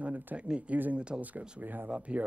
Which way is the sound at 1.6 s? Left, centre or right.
Right.